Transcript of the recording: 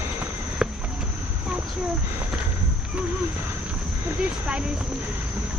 That's true. But there's spiders in here.